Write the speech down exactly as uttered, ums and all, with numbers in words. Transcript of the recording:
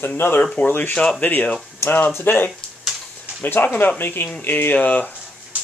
Another poorly shot video. Uh, today, I'm talking about making a uh,